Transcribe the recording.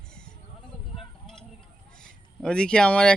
ওদিকে আমার।